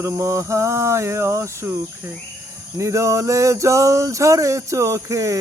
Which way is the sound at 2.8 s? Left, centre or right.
Right.